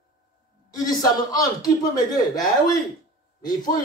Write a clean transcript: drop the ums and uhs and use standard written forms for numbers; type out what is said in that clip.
Il dit, ça me hante, qui peut m'aider? Ben oui, mais il faut